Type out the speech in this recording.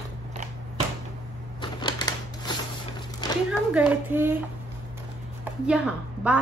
फिर हम गए थे यहाँ।